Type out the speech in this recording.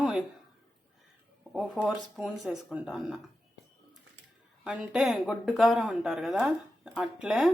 ఓ 4 spoons వేసుకుంటా అన్న. అంటే గొడ్డు కారం అంటారు కదా, అట్లే.